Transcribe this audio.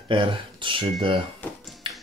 R3D.